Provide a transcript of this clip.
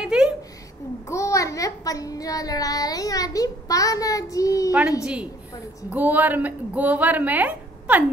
थी? गोबर में पंजा लड़ा रही आदमी पानाजी। पणजी। गोबर में।